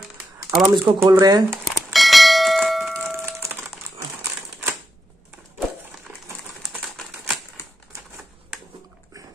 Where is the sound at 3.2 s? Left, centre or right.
Right.